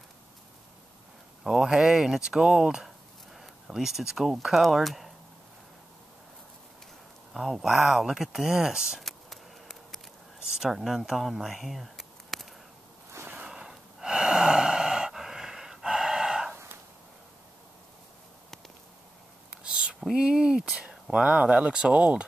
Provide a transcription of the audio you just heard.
Oh hey, and it's gold. At least it's gold colored. Oh wow, look at this. It's starting to unthaw in my hand. Sweet. Wow, that looks old.